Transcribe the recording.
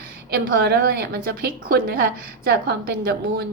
Emperor เนี่ยมันจะพลิกคุณนะคะ จากความเป็น The Moon.